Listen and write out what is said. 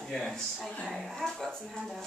Yes. Okay, I have got some handouts.